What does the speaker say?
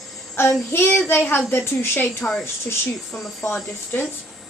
Here they have their two shade turrets to shoot from a far distance.